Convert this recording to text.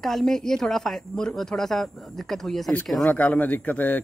काल में ये थोड़ा सा दिक्कत हुई है। इस कोरोना काल में दिक्कत है।